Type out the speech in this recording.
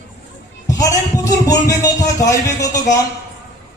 ভাঁড়ের পুতুল বলবে কথা, গাইবে কত গান।